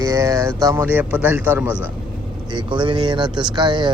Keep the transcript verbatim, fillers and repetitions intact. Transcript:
І там є педаль тормоза. І коли він її натискає,